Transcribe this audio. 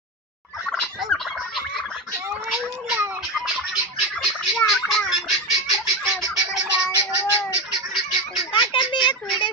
काका, मी एक व्हिडिओ.